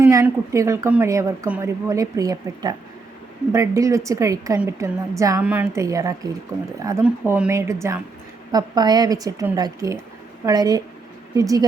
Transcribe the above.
ഞാൻ കുട്ടികൾക്കും വലിയവർക്കും ഒരുപോലെ പ്രിയപ്പെട്ട ബ്രെഡിൽ വെച്ച് കഴിക്കാൻ പറ്റുന്ന ജാമാണ് തയ്യാറാക്കിയിരിക്കുന്നത്. അതും home made jam, പപ്പായ വെച്ചിട്ടുണ്ടാക്കിയ വളരെ രുചികരമായ.